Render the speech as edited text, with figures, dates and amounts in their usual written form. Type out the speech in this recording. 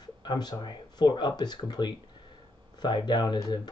I'm sorry, 4 up is complete. 5 down is